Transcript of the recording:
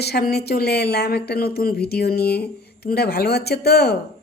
সামনে চলে এলাম একটা নতুন ভিডিও নিয়ে। তোমরা ভালো আছো তো?